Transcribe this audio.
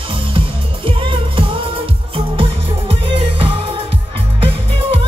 Yeah, I'm sure. So what you waiting for? If you